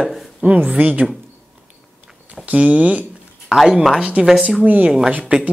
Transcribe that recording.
Um vídeo que a imagem tivesse ruim, a imagem preta e